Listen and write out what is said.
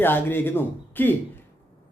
ആഗ്രഹിക്കുന്നു. കി.